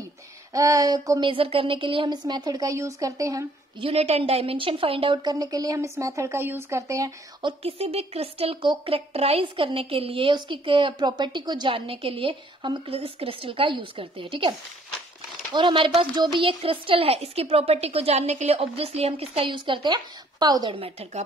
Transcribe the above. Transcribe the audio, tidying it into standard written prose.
को मेजर करने के लिए हम इस मेथड का यूज करते हैं। Unit and dimension find out करने के लिए हम इस मेथड का यूज करते हैं। और किसी भी क्रिस्टल को करेक्टराइज करने के लिए, उसकी प्रॉपर्टी को जानने के लिए हम इस क्रिस्टल का यूज करते हैं, ठीक है। और हमारे पास जो भी ये क्रिस्टल है इसकी प्रॉपर्टी को जानने के लिए ऑब्वियसली हम किसका यूज करते हैं, पाउडर मेथड का।